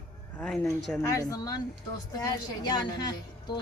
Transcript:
Aynen canım benim. Her zaman Dostluk her şeyden yani önemli.